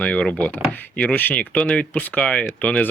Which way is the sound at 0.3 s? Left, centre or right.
Left.